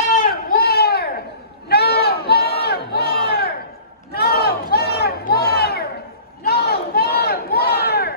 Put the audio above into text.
War! No more war! No more war! No more war!